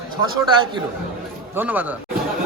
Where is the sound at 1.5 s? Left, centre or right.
Centre.